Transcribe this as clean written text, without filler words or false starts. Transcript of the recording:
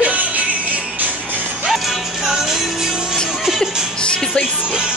She's like.